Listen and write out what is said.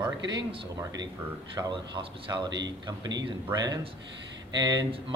Marketing, so marketing for travel and hospitality companies and brands. And